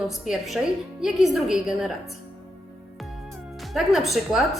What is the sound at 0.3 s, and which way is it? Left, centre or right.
A woman's voice, centre.